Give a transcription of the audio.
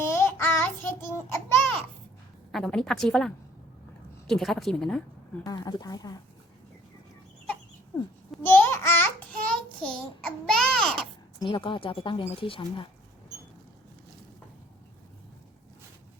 They are taking a bath. อ่ะเดี๋ยวอันนี้ผักชีฝรั่งกลิ่นคล้ายๆผักชีเหมือนกันนะอันสุดท้ายค่ะ They are taking a bath. อันนี้เราก็จะเอาไปตั้งเรียงไว้ที่ชั้นค่ะ